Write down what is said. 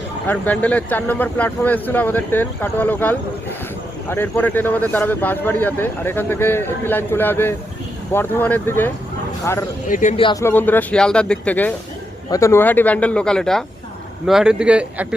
আর ব্যান্ডেলের 4 নম্বর প্ল্যাটফর্মে এসেছিলো আমাদের ট্রেন কাটোয়া লোকাল। আর এরপরে ট্রেন আমাদের দাঁড়াবে বাঁশবাড়িয়াতে। আর এখান থেকে একটি লাইন চলে যাবে বর্ধমানের দিকে। আর এই ট্রেনটি আসলো বন্ধুরা শিয়ালদার দিক থেকে, হয়তো নৈহাটি ব্যান্ডেল লোকাল এটা। নৈহাটির দিকে একটি